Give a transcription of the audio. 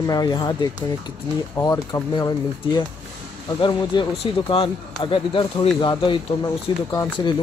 मैं यहाँ देखता हूँ कितनी और कम में हमें मिलती है। अगर मुझे उसी दुकान, अगर इधर थोड़ी ज़्यादा हुई तो मैं उसी दुकान से ले लूँ।